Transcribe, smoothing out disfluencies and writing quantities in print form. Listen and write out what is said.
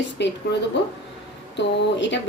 Spread করে দেবো। তো এটা।